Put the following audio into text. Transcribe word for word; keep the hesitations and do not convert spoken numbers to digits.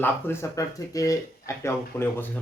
লাভ ক্ষতি চ্যাপ্টার থেকে একটি অঙ্ক নিয়ে উপস্থিত।